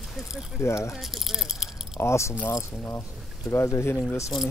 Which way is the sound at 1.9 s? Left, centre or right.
Left.